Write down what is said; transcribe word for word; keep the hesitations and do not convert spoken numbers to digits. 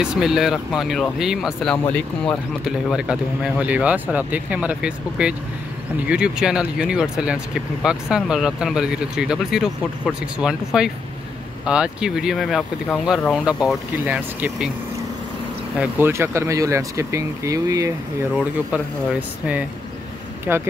बिस्मिल्लाहिर्रहमानिर्रहीम। अस्सलाम वालेकुम वरहमतुल्लाहि वबरकातुहू। मैं हूं लिबास और आप देख रहे हैं हमारा Facebook page and YouTube channel Universal Landscaping Pakistan। हमारा राब्ता number zero three double zero four two four six one two five। आज की वीडियो में मैं आपको दिखाऊंगा राउंड अबाउट की लैंडस्केपिंग, गोल चक्कर में जो लैंडस्केपिंग की हुई है ये रोड के ऊपर, इसमें क्या क्या।